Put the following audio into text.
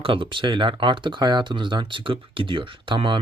Kalıp şeyler artık hayatınızdan çıkıp gidiyor. Tamamen.